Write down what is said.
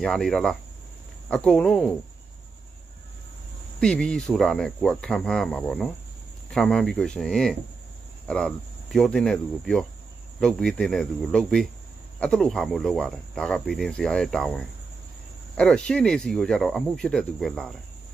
ညာနေတာလားအကုန်လုံးသိပြီဆိုတာနဲ့ကိုကခံမှန်းရမှာပေါ့နော်ခံမှန်းပြီးလို့ရှိရင်အဲ့ဒါပြောတဲ့သူကိုပြောလုပ်ပေးတဲ့သူကိုလုပ်ပေးအဲ့ဒါလိုဟာမျိုးလုပ်ရတယ်ဒါကဗေဒင်ဆရာရဲ့တာဝန်။အဲ့တော့ရှေ့နေဆီကိုကျတော့အမှုဖြစ်တဲ့သူပဲလာတယ်။